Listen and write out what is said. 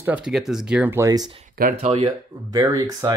Stuff to get this gear in place. Got to tell you, very excited.